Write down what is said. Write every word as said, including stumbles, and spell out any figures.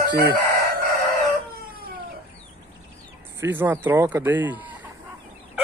Aqui fiz uma troca, dei.